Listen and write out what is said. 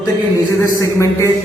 প্রত্যেকে নিজেদের সেগমেন্টে।